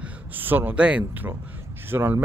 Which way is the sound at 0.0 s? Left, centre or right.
Right.